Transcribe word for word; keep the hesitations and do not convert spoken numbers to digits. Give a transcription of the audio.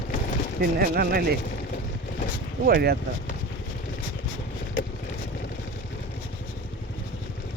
പിന്നെ എന്ന് പറഞ്ഞാലേ ഇത് വഴിയാത്ര.